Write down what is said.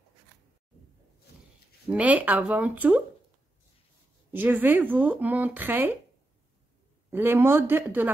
Mais avant tout, je vais vous montrer les modes de la